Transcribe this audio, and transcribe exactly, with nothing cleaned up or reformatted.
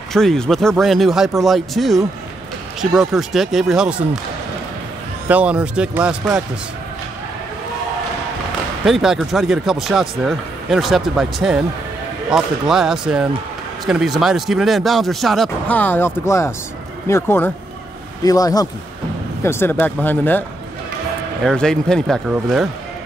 Trees with her brand new Hyperlite two. She broke her stick. Avery Huddleston fell on her stick last practice. Pennypacker tried to get a couple shots there. Intercepted by ten off the glass, and it's gonna be Zemaitis keeping it in. Ballinger shot up high off the glass. Near corner. Eli Humke gonna send it back behind the net. There's Aiden Pennypacker over there.